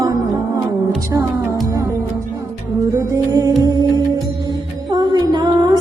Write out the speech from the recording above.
છાંયડો Gurudev. Avinash.